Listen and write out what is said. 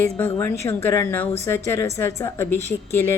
भगवान शंकरांना उसाच्या रसाचा अभिषेक केल्याने.